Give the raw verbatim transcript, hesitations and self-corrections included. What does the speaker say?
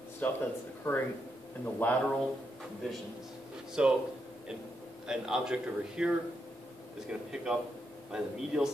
Stuff that's occurring in the lateral visions. So an, an object over here is gonna pick up by the medial